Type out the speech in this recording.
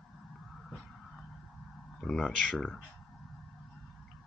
But I'm not sure.